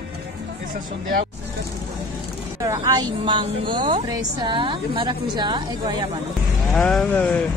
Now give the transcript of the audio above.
Esas son de agua. Hay mango, fresa, maracuyá y guayábana. Ándale.